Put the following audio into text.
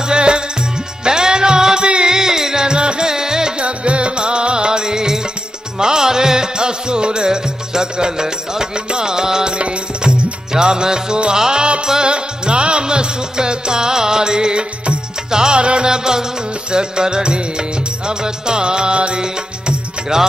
भैरो वीर रहे जगमारी, मारे असुर सकल अभिमानी। राम सुहाप नाम सुखकारी, तारण वंश करणी अवतारी। ग्राम।